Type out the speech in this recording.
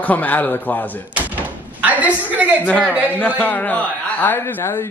Come out of the closet. This is going to get turned any way you want. Now that you